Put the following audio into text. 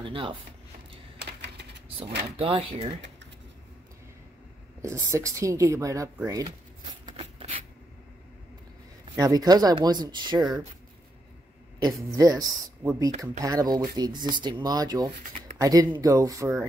Enough. So what I've got here is a 16 gigabyte upgrade. Now, because I wasn't sure if this would be compatible with the existing module, I didn't go for a